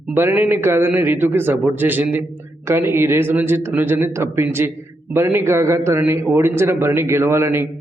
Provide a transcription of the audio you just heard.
భరణిని కాదని రీతుకి సపోర్ట్ చేసింది. కానీ ఈ రేసు నుంచి తనుజని తప్పించి భరణి కాగా తనని ఓడించిన భరణి గెలవాలని.